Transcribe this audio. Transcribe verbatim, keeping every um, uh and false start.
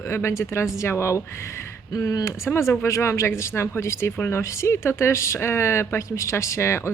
będzie teraz działał. Sama zauważyłam, że jak zaczynałam chodzić w tej wolności, to też po jakimś czasie.